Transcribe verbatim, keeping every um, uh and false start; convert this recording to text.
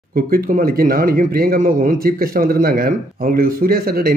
Cook with கோமாளிக்கு நானியும் Priyanka மோகனும் chief கெஸ்ட்டாக வந்திருந்தாங்க. அவங்களுக்கு சூர்யா சாட்டர்டே.